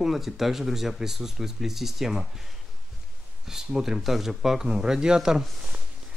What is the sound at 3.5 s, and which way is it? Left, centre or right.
Speech, centre.